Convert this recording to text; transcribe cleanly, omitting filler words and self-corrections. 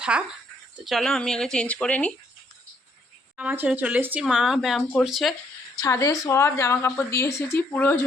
থাক, তো চলো আমি আগে চেঞ্জ করে নিই। আমার ছেড়ে চলে এসেছি, মা ব্যায়াম করছে ছাদে, সব জামা কাপড় দিয়ে এসেছি, পুরো।